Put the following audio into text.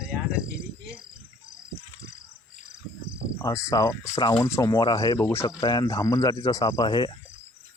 आज श्रावण सोमवार आहे, बघू शकताय. आणि धामण जातीचा साप आहे.